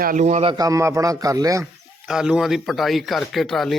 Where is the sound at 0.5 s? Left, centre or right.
Right.